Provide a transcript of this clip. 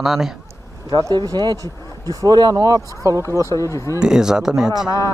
Né? Já teve gente de Florianópolis que falou que gostaria de vir. Exatamente. Do Paraná.